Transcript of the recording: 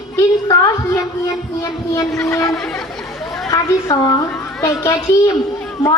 ดินสอเฮียนเฮียนเฮียนเฮียนเฮียน ท่าที่สองได้แก่ทีมหมอ